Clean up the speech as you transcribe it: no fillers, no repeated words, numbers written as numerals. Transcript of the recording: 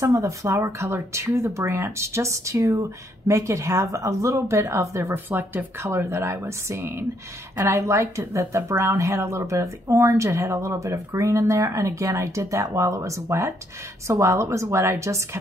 Some of the flower color to the branch just to make it have a little bit of the reflective color that I was seeing. And I liked that the brown had a little bit of the orange, it had a little bit of green in there. And again, I did that while it was wet. So while it was wet, I just kept